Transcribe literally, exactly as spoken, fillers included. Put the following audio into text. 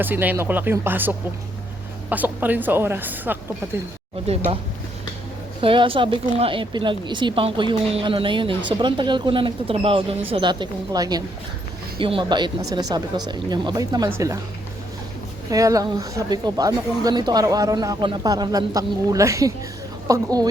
Kasi nine o'clock yung pasok ko. Pasok pa rin sa oras. Sakto pa din. O, diba? Kaya sabi ko nga eh, pinag-isipan ko yung ano na yun eh. Sobrang tagal ko na nagtatrabaho doon sa dati kong client. Yung mabait na sinasabi ko sa inyo. Mabait naman sila. Kaya lang, sabi ko, paano kung ganito araw-araw na ako na parang lantang gulay pag uwi.